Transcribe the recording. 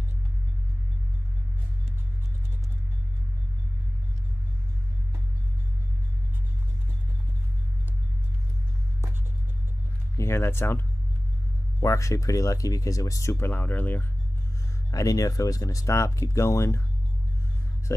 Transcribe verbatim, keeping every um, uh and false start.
You hear that sound? We're actually pretty lucky because it was super loud earlier. I didn't know if it was gonna stop, keep going. So